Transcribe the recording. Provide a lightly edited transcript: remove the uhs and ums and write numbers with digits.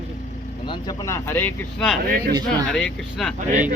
చెప్పనా? హరే కృష్ణ హరే కృష్ణ. హరే కృష్ణ.